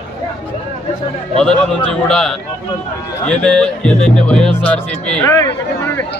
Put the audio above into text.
మొదటి నుంచి కూడా ఏదైతే వైఎస్ఆర్సీపీ.